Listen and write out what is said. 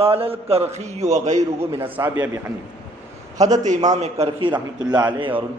करखी व गैरुहु मिन अस्हाबि अबी हनीफा, हज़रत इमाम करखी रहमतुल्लाह अलैह और।